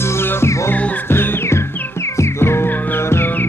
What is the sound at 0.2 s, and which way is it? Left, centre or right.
Music, left.